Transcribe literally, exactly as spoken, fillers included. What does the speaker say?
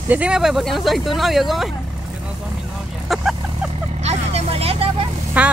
Decime pues, ¿por qué no soy tu novio? ¿Cómo es? Porque no sos mi novia. ¿Ah, si te molesta, pues? Ah.